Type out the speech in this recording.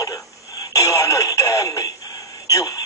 Do you understand me? You